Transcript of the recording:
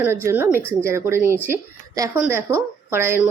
জন্য মিক্সিং জারে করে নিয়েছি। তো এখন দেখো কড়াইয়ের।